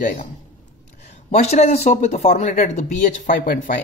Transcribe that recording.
जाएगा। Moisturizer soap with formulated the pH 5.5।